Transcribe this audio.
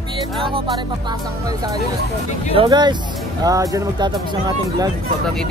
PM niyo ako para ipapasa ko kayo sa kanya. So guys, dyan magtatapos ang ating vlog. Sobrang.